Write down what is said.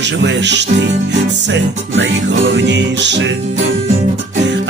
Живеш ти, це найголовніше.